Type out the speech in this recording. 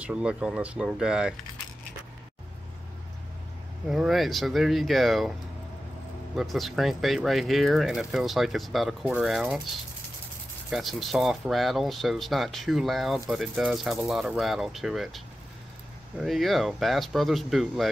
Look on this little guy. Alright, so there you go. Lipless crankbait right here, and it feels like it's about a quarter ounce. Got some soft rattle, so it's not too loud, but it does have a lot of rattle to it. There you go, Bass Brothers Bootleg.